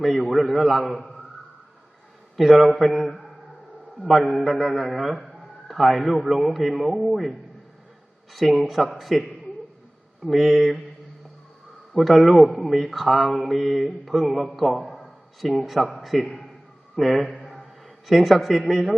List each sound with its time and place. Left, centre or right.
0.3 s a man's voice: centre
2.3 s a man's voice: centre
12.0 s a man's voice: centre
17.4 s a sound: centre